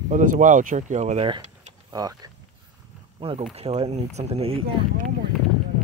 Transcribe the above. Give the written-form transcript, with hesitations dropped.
Oh, there's a wild turkey over there. Fuck. I want to go kill it and eat something to eat.